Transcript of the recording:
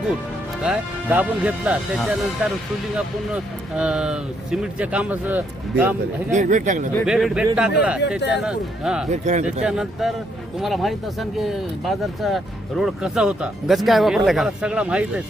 काय दाबून घेतला. त्याच्यानंतर सुलिंग आपण सिमेंटच्या कामाचं काम आहे का? बेड टाकला. बेड टाकला. त्याच्यानंतर तुम्हाला माहित असेल की बाजारचा रोड कसा होता. गच काय वापरलं का? हे तुम्हाला सगळं माहित आहे.